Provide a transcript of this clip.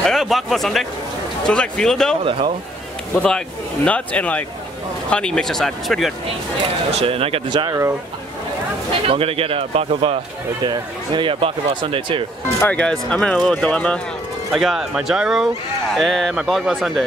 I got a baklava sundae. So it's like phyllo dough. What the hell? With like nuts and like honey mixed inside. It's pretty good. Oh shit, and I got the gyro. I'm gonna get a baklava right there. I'm gonna get a baklava sundae too. All right guys, I'm in a little dilemma. I got my gyro and my baklava sundae.